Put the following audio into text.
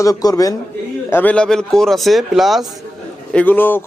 যোগাযোগ করবেন, available core আছে, প্লাস এগুলো।